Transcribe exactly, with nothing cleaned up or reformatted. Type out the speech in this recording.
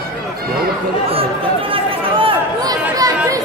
Y ahora puede conectar.